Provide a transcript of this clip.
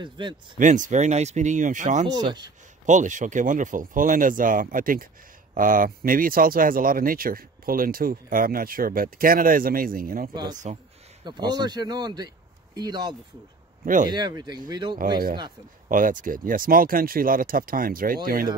Is Vince. Vince, very nice meeting you. I'm Sean. Polish. So, Polish. Okay, wonderful. Poland is, I think, maybe it also has a lot of nature. Poland too. I'm not sure, but Canada is amazing, you know, for this. So the Polish are known to eat all the food. Really? Eat everything. We don't waste nothing. Oh, that's good. Yeah, small country, a lot of tough times, right? During the